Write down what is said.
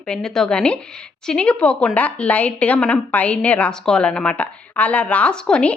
పెన్నుతో కానీ చినిగిపోకుండా లైట్గా మనం పైనే రాసుకోవాలన్నమాట. అలా రాసుకొని.